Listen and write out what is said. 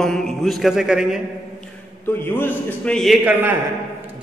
हम यूज़ कैसे करेंगे? तो यूज़ इसमें ये करना है।